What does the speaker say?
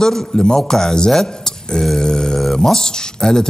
لموقع ذات مصر قالت.